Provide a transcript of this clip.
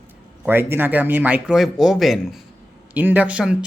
কয়েকদিন আগে আমি microwave oven, induction.